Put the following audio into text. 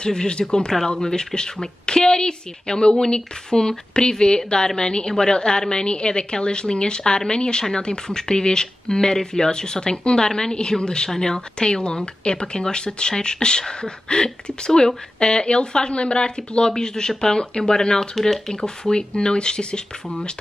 Outra vez de o comprar alguma vez, porque este perfume é caríssimo. É o meu único perfume privé da Armani, embora a Armani é daquelas linhas, a Armani e a Chanel têm perfumes privês maravilhosos. Eu só tenho um da Armani e um da Chanel. Teilong é para quem gosta de cheiros, que tipo sou eu. Ele faz-me lembrar tipo lobbies do Japão, embora na altura em que eu fui não existisse este perfume, mas